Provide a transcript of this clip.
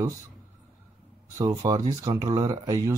So for this controller I use